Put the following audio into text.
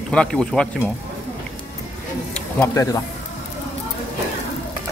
돈 아끼고 좋았지 뭐. 고맙다 얘들아.